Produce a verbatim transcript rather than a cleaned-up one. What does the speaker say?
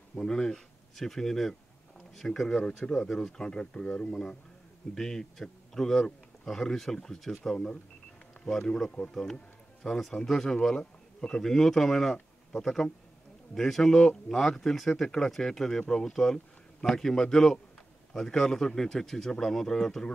మొన్ననే chief engineer Shankar గారు వచ్చారు. అదే రోజు కాంట్రాక్టర్ గారు మన డి చక్రు గారు అహర్నిశలు కృషి చేస్తూ ఉన్నారు. వారిని కూడా కోరుతా ఉన్నాను. చాలా సంతోషం. ఇవాళ ఒక వినూత్నమైన పథకం దేశంలో నాకు తెలిసైతే ఎక్కడా చేయట్లేదు ఏ ప్రభుత్వాలు. నాకు ఈ మధ్యలో అధికారులతో నేను చర్చించినప్పుడు హనుమంతరావు గారితో కూడా.